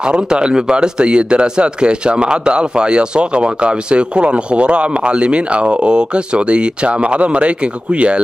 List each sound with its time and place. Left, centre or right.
0.3 s speech: right